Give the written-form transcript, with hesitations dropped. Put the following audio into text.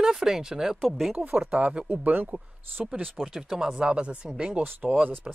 Na frente, né? Eu tô bem confortável, o banco super esportivo, tem umas abas assim bem gostosas para